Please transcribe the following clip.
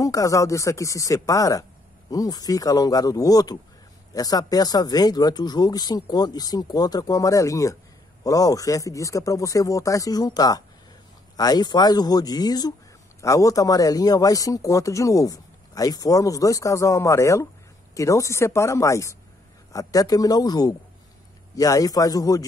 Um casal desse aqui se separa, um fica alongado do outro, essa peça vem durante o jogo e se encontra com a amarelinha. Fala, ó, o chefe disse que é para você voltar e se juntar. Aí faz o rodízio, a outra amarelinha vai e se encontra de novo. Aí forma os dois casal amarelo que não se separa mais, até terminar o jogo. E aí faz o rodízio.